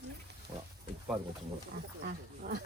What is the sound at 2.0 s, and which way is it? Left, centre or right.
Speech, right.